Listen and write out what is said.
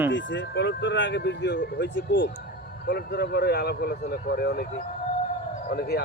দিয়েছে, পলট করার আগে বিক্রি হয়েছে কম, পলট করার পরে আলাপ আলোচনা করে অনেকে অনেকে।